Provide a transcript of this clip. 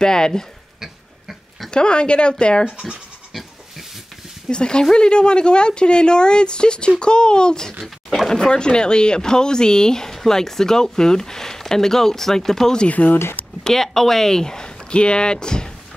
Bed. Come on, get out there. He's like, I really don't want to go out today, Laura. It's just too cold. Unfortunately, Posey likes the goat food, and the goats like the Posey food. Get away. Get.